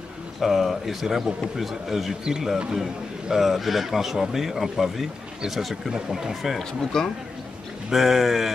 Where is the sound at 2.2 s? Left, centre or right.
Centre.